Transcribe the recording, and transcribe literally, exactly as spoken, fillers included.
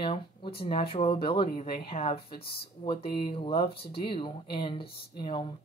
You know, it's a natural ability they have. It's what they love to do. And, you know,